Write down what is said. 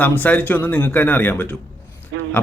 സംസാരിച്ചു എന്ന് നിങ്ങൾക്ക് തന്നെ അറിയാൻ പറ്റും.